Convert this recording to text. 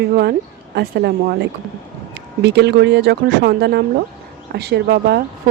Everyone, আসসালামু আলাইকুম। বিকেল গড়িয়ে যখন সন্ধ্যা নামলো, আশিয়ার বাবা।